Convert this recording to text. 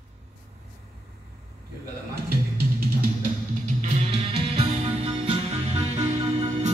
Dia galak mati.